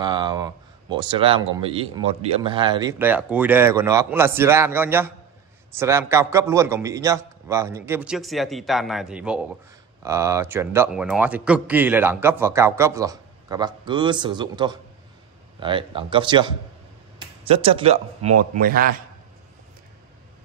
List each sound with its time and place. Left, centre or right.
0.0 s a man's voice: centre